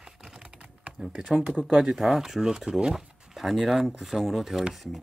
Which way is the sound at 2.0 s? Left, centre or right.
Centre.